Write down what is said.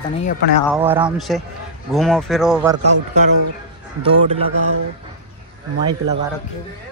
नहीं, अपने आओ आराम से घूमो फिरो, वर्कआउट करो, दौड़ लगाओ, माइक लगा रखे।